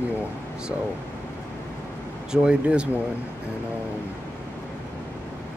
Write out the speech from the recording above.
On. So enjoy this one, and.